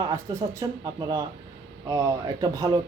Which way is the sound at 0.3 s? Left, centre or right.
Centre.